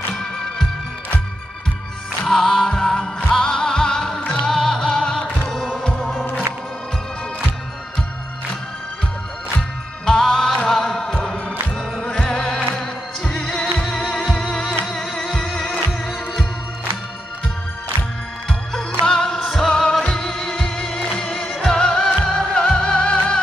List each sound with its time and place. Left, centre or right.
0.1 s music: centre
2.2 s music: centre
5.9 s music: centre
9.6 s music: centre
19.0 s music: centre